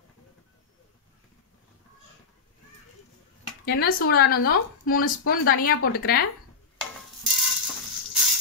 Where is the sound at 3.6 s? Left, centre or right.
Left.